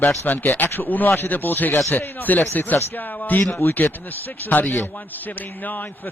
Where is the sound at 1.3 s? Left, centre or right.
Left.